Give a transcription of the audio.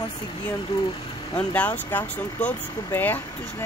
Conseguindo andar, os carros estão todos cobertos, né?